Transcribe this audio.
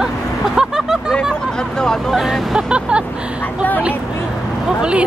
Under what, no meh? Hopefully.